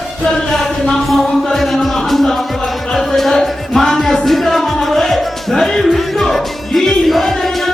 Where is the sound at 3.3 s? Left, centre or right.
Centre.